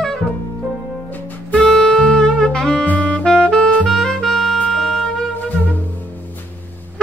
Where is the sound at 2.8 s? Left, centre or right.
Left.